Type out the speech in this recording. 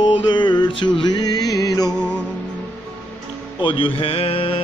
Shoulder to lean on. All you have.